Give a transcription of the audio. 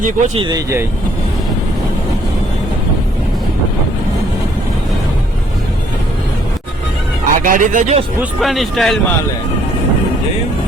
ઓછી થઈ જાય. આ ગાડી તો જો પુષ્પાની સ્ટાઇલમાં હાલે. જોયું?